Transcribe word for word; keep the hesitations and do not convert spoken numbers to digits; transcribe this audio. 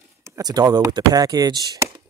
That's a doggo with the package.